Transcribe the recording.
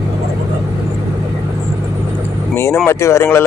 മീനും മറ്റു കാര്യങ്ങളെല്ലാം.